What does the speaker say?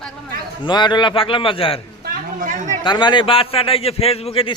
নয়াটোলা পাগলা বাজার। তার মানে বাচ্চাটাই যে ফেসবুকে।